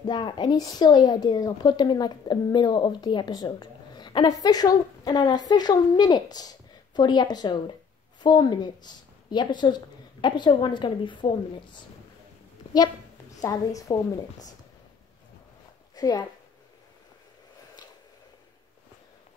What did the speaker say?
That any silly ideas, I'll put them in like the middle of the episode. An official minute for the episode. 4 minutes. The episode 1 is going to be 4 minutes. Yep, sadly it's 4 minutes. So yeah.